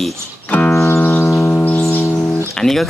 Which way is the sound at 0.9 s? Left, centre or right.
Left.